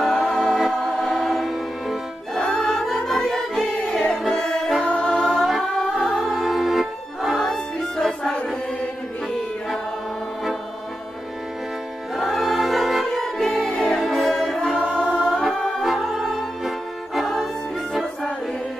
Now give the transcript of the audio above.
Da, da, da, e adevărat, azi Hristos a înviat. Da, da, da, e adevărat, azi Hristos a